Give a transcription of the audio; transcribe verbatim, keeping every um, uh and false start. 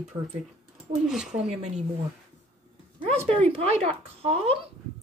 Perfect. Who uses Chromium anymore? Raspberry Pi dot com?